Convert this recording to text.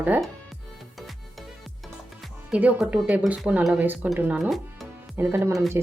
ఇది ఒక 2 table spoon అలా వేసుకుంటున్నాను, ఎందుకంటే మనం